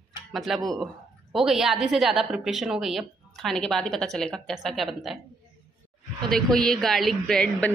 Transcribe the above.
मतलब हो गई है, आधी से ज़्यादा प्रिपरेशन हो गई है, खाने के बाद ही पता चलेगा कैसा क्या बनता है। तो देखो ये गार्लिक ब्रेड बन।